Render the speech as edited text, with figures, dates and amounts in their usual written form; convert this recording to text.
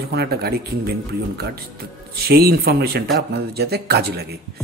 যখন একটা গাড়ি কিনবেন প্রিওন কার, সেই ইনফরমেশনটা আপনাদের যাতে কাজে লাগে।